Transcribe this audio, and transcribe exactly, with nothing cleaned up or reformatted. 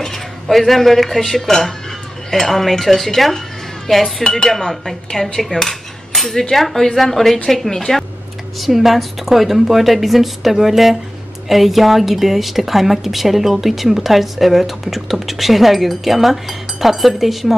O yüzden böyle kaşıkla e, almaya çalışacağım. Yani süzeceğim. Ay, kendim çekmiyorum. Süzeceğim. O yüzden orayı çekmeyeceğim. Şimdi ben sütü koydum. Bu arada bizim sütte böyle e, yağ gibi, işte kaymak gibi şeyler olduğu için bu tarz e, böyle topucuk topucuk şeyler gözüküyor ama tatlı bir de işim.